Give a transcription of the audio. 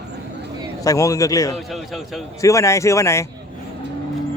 ใส่หัวเงือกๆเลย ซื้อ ซื้อไว้ไหนซื้อไว้ไหน